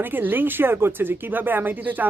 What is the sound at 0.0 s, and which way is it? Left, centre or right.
Speech, right.